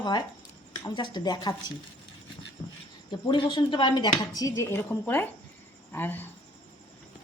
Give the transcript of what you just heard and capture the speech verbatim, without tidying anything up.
হয়। আমি জাস্ট দেখাচ্ছি যে পরিবেশনটা আমি দেখাচ্ছি যে এরকম করে। আর।